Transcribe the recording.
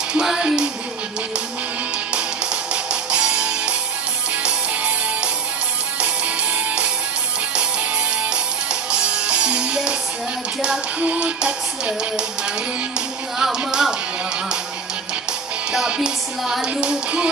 Melindungimu. Biar saja ku tak seharum bunga mawar, tapi selalu ku.